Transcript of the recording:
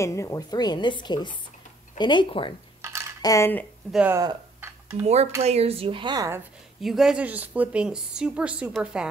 Or three in this case, in Acorn. And the more players you have, you guys are just flipping super, super fast.